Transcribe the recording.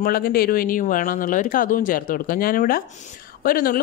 മുളകിന്റെ എരിവ് ഇനിയും വേണമെന്നുള്ളവർക്ക് അതും ചേർത്ത് കൊടുക്കാം. ഞാനിവിടെ ഒരു നുള്ളു.